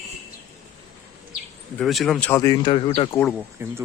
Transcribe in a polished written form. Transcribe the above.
ভেবেছিলাম ছাদে ইন্টারভিউটা করব, কিন্তু।